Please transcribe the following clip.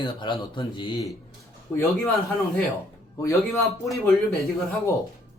발라놓던지 여기만 화농을 해요. 여기만 뿌리 볼륨 매직을 하고.